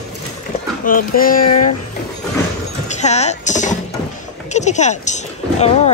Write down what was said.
Little bear, cat, kitty cat. Aurora.